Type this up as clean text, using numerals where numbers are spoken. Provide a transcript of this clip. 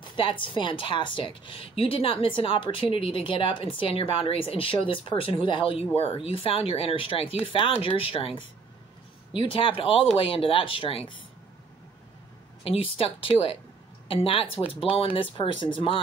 That's fantastic. You did not miss an opportunity to get up and stand your boundaries and show this person who the hell you were. You found your inner strength. You found your strength. You tapped all the way into that strength. And you stuck to it. And that's what's blowing this person's mind.